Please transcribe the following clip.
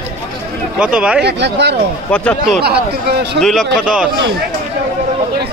কত ভাই? 75, 2,10,000।